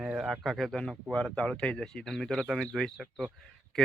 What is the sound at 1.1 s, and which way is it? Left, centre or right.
Speech, centre.